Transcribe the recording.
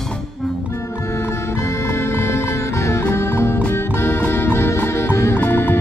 (no speech)